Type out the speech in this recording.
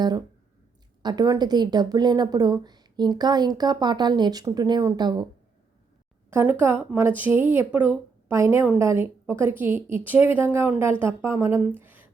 అటువంటిది డబ్బు లేనప్పుడు ఇంకా ఇంకా పాఠాలు నేర్చుకుంటూనే ఉంటావు. కనుక మన చేయి ఎప్పుడు పైనే ఉండాలి. ఒకరికి ఇచ్చే విధంగా ఉండాలి తప్ప మనం.